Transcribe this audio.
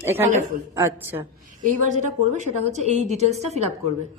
এখানে। কালারফুল। আচ্ছা। এইবার যেটা করবে সেটা হচ্ছে এই ডিটেলসটা ফিল আপ করবে।